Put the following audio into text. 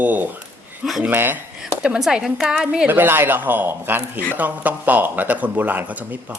เห็นไหม แต่มันใส่ทั้งก้านไม่เห็น ไม่เป็นไรเราหอมก้านผีต้องปอกนะแต่คนโบราณเขาจะไม่ปอก